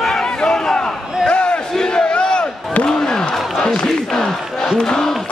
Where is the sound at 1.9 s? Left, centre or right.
Left.